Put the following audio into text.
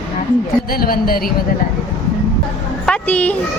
ಮೊದಲು ಬಂದರಿ ಮೊದಲ. ಪತಿ.